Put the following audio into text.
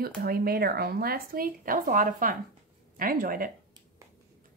We made our own last week. That was a lot of fun. I enjoyed it.